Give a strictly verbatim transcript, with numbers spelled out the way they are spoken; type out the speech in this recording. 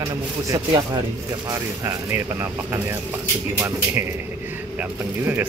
Bungkus ya? Setiap hari. Setiap hari. Nah, ini penampakannya Pak Sugiman nih. Ganteng juga guys.